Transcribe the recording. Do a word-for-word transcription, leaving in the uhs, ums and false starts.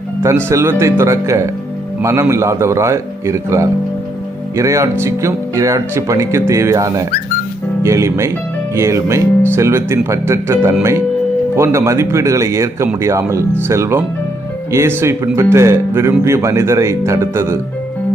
தன் செல்வத்தை துறக்க மனமில்லாதவராய் இருக்கிறார். இறையாட்சிக்கும் இறையாட்சி பணிக்கு தேவையான எளிமை, ஏழ்மை, செல்வத்தின் பற்றற்ற தன்மை போன்ற மதிப்பீடுகளை ஏற்க முடியாமல் செல்வம் இயேசுவை பின்பற்ற விரும்பிய மனிதரை தடுத்தது.